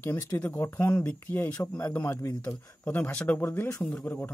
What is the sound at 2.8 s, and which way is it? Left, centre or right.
Speech, left.